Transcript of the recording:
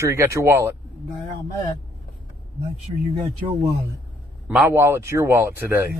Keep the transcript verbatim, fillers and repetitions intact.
Sure you got your wallet. Now, Matt, make sure you got your wallet. My wallet's your wallet today.